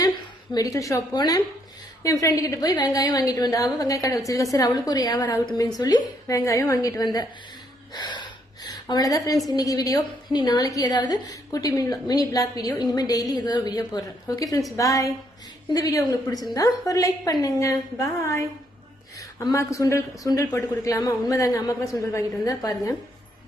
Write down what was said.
Medical shop போனேன். என் friend கிட்ட போய் வெங்காயம் வாங்கிட்டு வந்தேன். அவள் வெங்காய கடை வச்சிருக்கா. சரி, அவளுக்கு ஒரு வியாபாரம் ஆகட்டுமேன்னு சொல்லி வெங்காயம் வாங்கிட்டு வந்தேன். அவ்வளோதான் ஃப்ரெண்ட்ஸ் இன்னைக்கு வீடியோ. இனி நாளைக்கு ஏதாவது குட்டி mini vlog video, இனிமேல் டெய்லி ஏதோ ஒரு வீடியோ போடுறேன். ஓகே ஃப்ரெண்ட்ஸ், பாய். இந்த வீடியோ உங்களுக்கு பிடிச்சிருந்தா ஒரு லைக் பண்ணுங்க. பாய். அம்மாவுக்கு சுண்டல் போட்டு கொடுக்கலாமா? உண்மைதாங்க, அம்மாவுக்கு தான் சுண்டல் வாங்கிட்டு வந்தேன் பாருங்க.